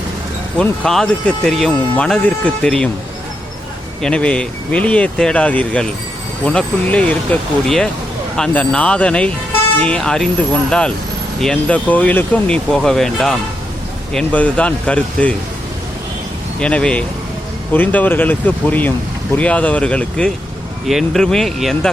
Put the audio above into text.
உன் காதுக்கு தெரியும், உன் மனதிற்கு தெரியும். எனவே வெளியே தேடாதீர்கள். உனக்குள்ளே இருக்கக்கூடிய அந்த நாதனை நீ அறிந்து கொண்டால் எந்த கோயிலுக்கும் நீ போக வேண்டாம் என்பதுதான் கருத்து. எனவே புரிந்தவர்களுக்கு புரியும், புரியாதவர்களுக்கு என்றுமே எந்த